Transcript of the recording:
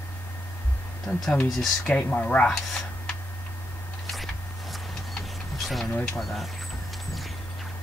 Don't tell me he's escaped my wrath. I'm so annoyed by that.